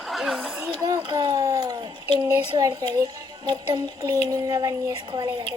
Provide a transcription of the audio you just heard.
ఈజీగా ఒక 10 డేస్ పడుతుంది. మొత్తం క్లీనింగ్ అవన్నీ చేసుకోవాలి కదా.